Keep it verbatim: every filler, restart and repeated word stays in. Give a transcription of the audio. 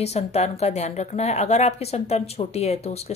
संतान का ध्यान रखना है। अगर आपकी संतान छोटी है तो उसके।